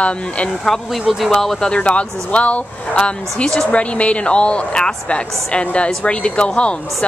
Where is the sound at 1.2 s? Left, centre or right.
Centre.